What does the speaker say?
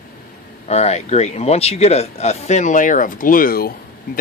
All right, great. And once you get a thin layer of glue,